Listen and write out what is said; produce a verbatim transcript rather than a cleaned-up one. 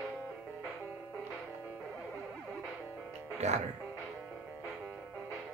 Got her.